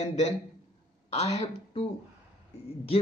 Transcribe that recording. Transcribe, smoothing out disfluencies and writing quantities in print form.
And then I have to give.